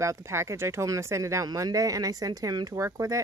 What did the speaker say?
About the package, I told him to send it out Monday, and I sent him to work with it.